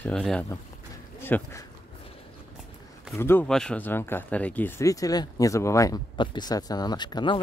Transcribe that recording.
Все рядом. Все. Жду вашего звонка, дорогие зрители. Не забываем подписаться на наш канал.